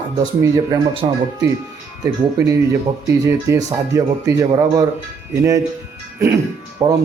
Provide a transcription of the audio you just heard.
દસમી જે પ્રેમલક્ષણ ભક્તિ, તે ગોપીની જે ભક્તિ છે તે સાધ્ય ભક્તિ છે, બરાબર. એને પરમ.